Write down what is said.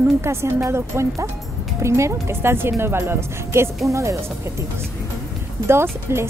Nunca se han dado cuenta, primero, que están siendo evaluados, que es uno de los objetivos. Dos, les